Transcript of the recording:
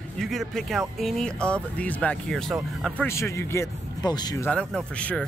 You get to pick out any of these back here. So I'm pretty sure you get both shoes. I don't know for sure.